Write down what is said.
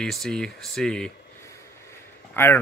DCC. I don't